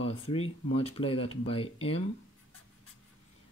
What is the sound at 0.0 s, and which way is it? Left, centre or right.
Speech, centre.